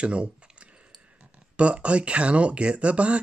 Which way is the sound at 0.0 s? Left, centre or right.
Right.